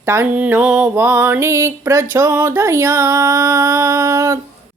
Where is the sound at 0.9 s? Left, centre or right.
Right.